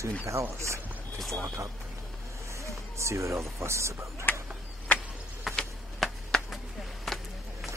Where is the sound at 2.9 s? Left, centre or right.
Right.